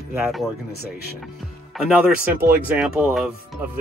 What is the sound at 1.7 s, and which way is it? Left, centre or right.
Speech, centre.